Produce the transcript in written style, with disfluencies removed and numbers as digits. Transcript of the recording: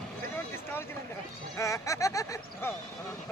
সেই যেমন Discovery channel দেখাচ্ছে।